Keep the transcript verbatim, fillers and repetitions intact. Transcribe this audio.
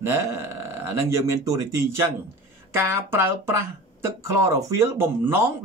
ណា។ អាហ្នឹងយើងមានតួនាទីអញ្ចឹង។ ការប្រើប្រាស់ទឹកក្លរ៉ូហ្វីលបំណង